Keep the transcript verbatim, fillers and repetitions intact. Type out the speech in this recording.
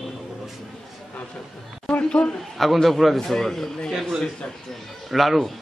আগুন দিয়ে পুরা দিচ্ছে লাড়ু।